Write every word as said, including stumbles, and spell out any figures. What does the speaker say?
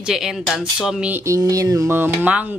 J N dan suami ingin memanggung.